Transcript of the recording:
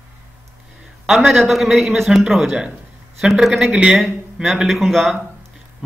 अब मैं चाहता हूँ कि मेरी इमेज सेंटर हो जाए। सेंटर करने के लिए मैं यहाँ पे लिखूंगा।